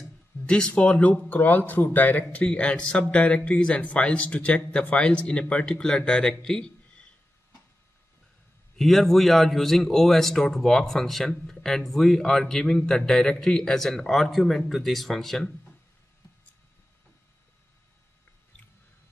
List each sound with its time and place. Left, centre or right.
0.5 s speech: centre
8.7 s a man's voice: centre